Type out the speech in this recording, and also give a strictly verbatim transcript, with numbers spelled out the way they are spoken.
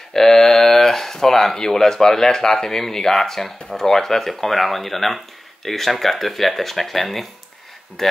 E, talán jó lesz, bár lehet látni, még mindig átjön rajta, lehet, hogy a kamerán annyira nem. Végülis nem kell tökéletesnek lenni, de.